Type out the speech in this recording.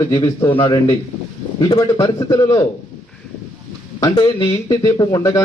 జీవిస్తూ ఉన్నాడండి. ఇటువంటి పరిస్థితులలో అంటే నీ ఇంటి దీపం ఉండగా.